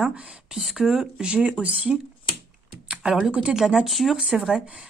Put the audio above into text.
Puisque j'ai aussi... Alors, le côté de la nature, c'est vrai.